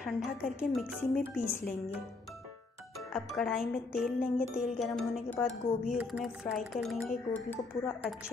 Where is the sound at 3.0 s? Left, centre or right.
Centre.